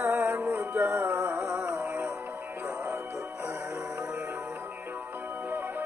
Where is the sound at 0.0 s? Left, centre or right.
Right.